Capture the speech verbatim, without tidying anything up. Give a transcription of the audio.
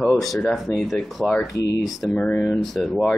Coast are definitely the Clarkies, the Maroons, the